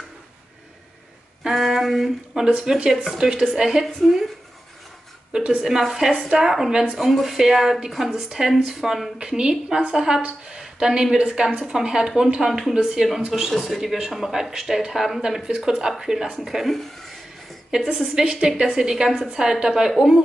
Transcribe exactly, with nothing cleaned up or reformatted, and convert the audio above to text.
Ähm, und es wird jetzt durch das Erhitzen, wird es immer fester und wenn es ungefähr die Konsistenz von Knetmasse hat, dann nehmen wir das Ganze vom Herd runter und tun das hier in unsere Schüssel, die wir schon bereitgestellt haben, damit wir es kurz abkühlen lassen können. Jetzt ist es wichtig, dass ihr die ganze Zeit dabei umrührt.